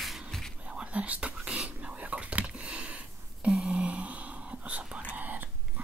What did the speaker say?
Voy a guardar esto porque me voy a cortar. Vamos a poner.